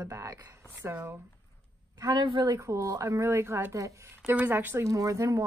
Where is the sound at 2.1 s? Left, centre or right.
Right.